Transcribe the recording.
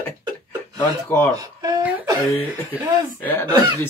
Don't call. Yes. Don't be.